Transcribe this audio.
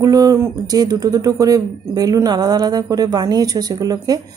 যে দুটো দুটো করে বেলুন আলাদা আলাদা করে বানিয়েছো সেগুলোকে।